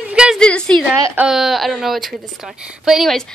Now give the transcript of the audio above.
If you guys didn't see that, I don't know which way this is going. But anyways,